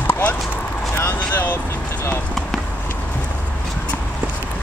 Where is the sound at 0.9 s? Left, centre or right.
Left.